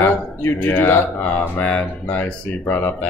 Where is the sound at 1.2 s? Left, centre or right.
Left.